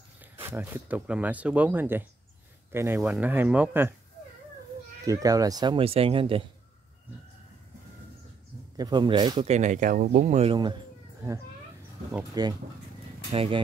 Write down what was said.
Rồi tiếp tục là mã số 4 ha anh chị. Cây này hoành nó 21 ha. Chiều cao là 60 cm ha anh chị. Cái phơm rễ của cây này cao 40 luôn nè. Một gang, hai gang.